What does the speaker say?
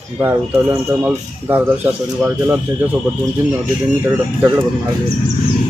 बाहेर उतरल्यानंतर मला धारदार शस्त्राने वार केला. त्याच्यासोबत दोन तीन जण होते, त्यांनी दगड पण मारले.